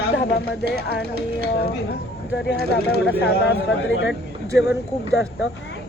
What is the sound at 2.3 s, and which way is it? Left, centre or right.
Speech, left.